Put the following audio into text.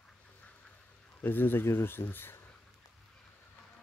Özünüz də görürsünüz.